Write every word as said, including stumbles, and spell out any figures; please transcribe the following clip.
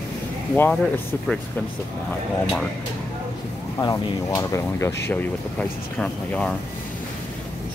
Water is super expensive now at Walmart. I don't need any water, but I wanna go show you what the prices currently are.